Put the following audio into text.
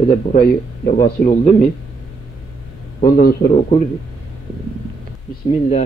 De burayı vasıl oldu mu? Ondan sonra okurdu. Bismillah.